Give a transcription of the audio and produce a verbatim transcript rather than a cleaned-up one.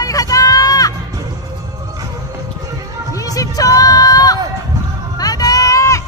가자! 이십 초! 가야 돼!